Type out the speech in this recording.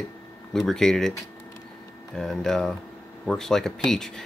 Lubricated it, and works like a peach.